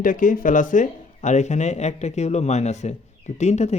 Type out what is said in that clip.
কি প্লাসে আর এখানে একটা কি হলো মাইনাসে। তো তিনটা থেকে।